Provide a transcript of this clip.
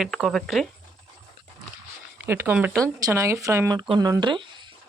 ಇಟ್ಕೋಬೇಕ್ರಿ. ಇಟ್ಕೊಂಡ್ಬಿಟ್ಟು ಚೆನ್ನಾಗಿ ಫ್ರೈ ಮಾಡ್ಕೊಂಡು.